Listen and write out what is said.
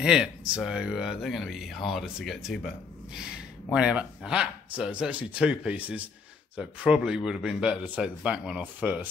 Here. So they're going to be harder to get to, but whatever. Aha! So it's actually two pieces, so it probably would have been better to take the back one off first.